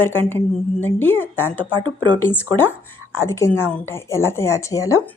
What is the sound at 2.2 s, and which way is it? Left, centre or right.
Speech, centre.